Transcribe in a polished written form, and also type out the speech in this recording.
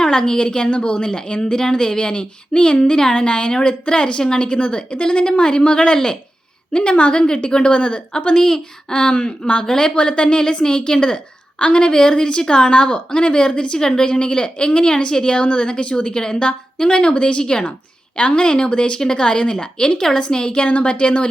അവൾ അംഗീകരിക്കാനൊന്നും പോകുന്നില്ല. എന്തിനാണ് ദേവയാനി, നീ എന്തിനാണ് നയനോട് ഇത്ര അരിശം കാണിക്കുന്നത്? ഇതെല്ലാം നിന്റെ മരുമകളല്ലേ, നിന്റെ മകൻ കെട്ടിക്കൊണ്ട് വന്നത്. അപ്പൊ നീ മകളെ പോലെ തന്നെയല്ലേ സ്നേഹിക്കേണ്ടത്? അങ്ങനെ വേർതിരിച്ച് കാണാവോ? അങ്ങനെ വേർതിരിച്ച് കണ്ടു കഴിഞ്ഞിട്ടുണ്ടെങ്കിൽ എങ്ങനെയാണ് ശരിയാവുന്നത് എന്നൊക്കെ ചോദിക്കണം. എന്താ നിങ്ങൾ എന്നെ ഉപദേശിക്കുകയാണോ? അങ്ങനെ എന്നെ ഉപദേശിക്കേണ്ട കാര്യമൊന്നുമില്ല. എനിക്ക് അവളെ സ്നേഹിക്കാനൊന്നും പറ്റിയൊന്നുമില്ല.